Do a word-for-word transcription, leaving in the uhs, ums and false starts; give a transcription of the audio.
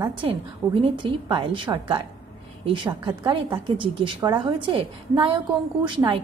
জানাচ্ছেন অভিনেত্রী পায়েল সরকার। এই সাক্ষাৎকারে তাকে জিজ্ঞেস করা হয়েছে, নায়ক অঙ্কুশ, নায়িকা।